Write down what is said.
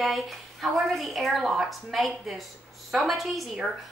However, the AirLocs make this so much easier.